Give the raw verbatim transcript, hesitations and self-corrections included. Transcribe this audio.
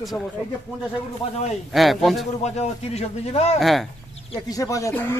এই যে পঞ্চাশে গরু পাঁচা ভাই, হ্যাঁ, পঞ্চাশ গরু পাঁচা তিরিশ বেশি না, হ্যাঁ, একুশে পাঁচা।